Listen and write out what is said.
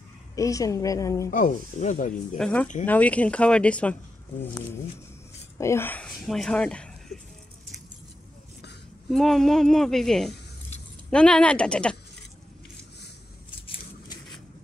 Asian red onion. Oh, red onion there. Okay. Now you can cover this one. Oh, yeah, my heart. More, more, more, baby. No, no, no. Da, da, da.